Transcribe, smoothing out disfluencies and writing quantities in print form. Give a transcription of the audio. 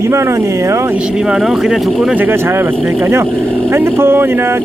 22만원이에요. 22만원. 그냥 조건은 제가 잘 말씀드리니까요. 핸드폰이나.